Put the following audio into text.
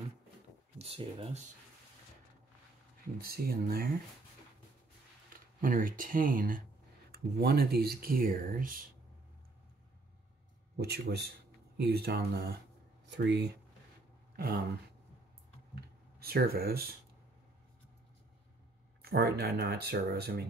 You can see this. You can see in there. I'm going to retain one of these gears, which was used on the three servos, or no, not servos, I mean.